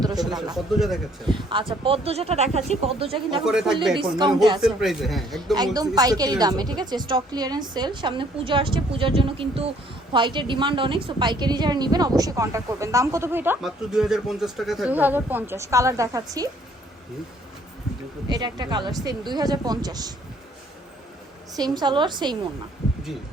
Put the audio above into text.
1700 টাকা। পদ্মজা দেখাচ্ছে। আচ্ছা, পদ্মজাটা দেখাচ্ছি। পদ্মজা কিন্তু এখন ফুললি অফারে থাকবে এখন, মানে ডিসকাউন্টে আছে। হোলসেল প্রাইসে, হ্যাঁ, একদম একদম পাইকারি দামে, ঠিক আছে? Stock clearance sale, সামনে পূজা আসছে, পূজার জন্য কিন্তু হোয়াইটের ডিমান্ড অনেক। সো পাইকারি যারা নেবেন অবশ্যই কন্ট্যাক্ট করবেন। দাম কত ভাই এটা? মাত্র 2050 টাকা থাকবে। 2050। কালার দেখাচ্ছি, এটা একটা colour, same 2050, same salwar, same ওড়না। জি।